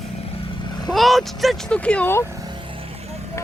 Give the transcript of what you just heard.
어, 진짜 지독해요.